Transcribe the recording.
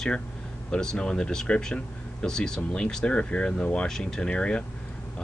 Here, let us know in the description. You'll see some links there if you're in the Washington area.